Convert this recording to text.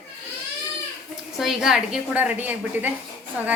So ಈಗ ಅಡುಗೆ ಕೂಡ ರೆಡಿ ಆಗಿಬಿಟ್ಟಿದೆ. ಸೊ.